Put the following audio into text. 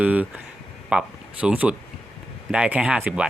อ ปรับสูงสุด ได้แค่ 50 วัตต์